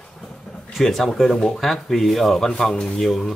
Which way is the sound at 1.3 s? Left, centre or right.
Centre.